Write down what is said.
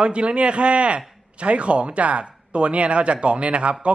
เอาจริงๆแล้วเนี่ยแค่ใช้ของจากตัวเนี้ยนะครับจากกล่องเนี่ยนะครับก็